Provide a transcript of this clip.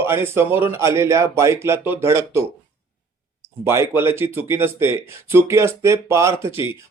आणि समोरून आलेल्या बाईकला तो धडकतो. बाईकवाल्याची चुकी नसते, चुकी असते पार्थची.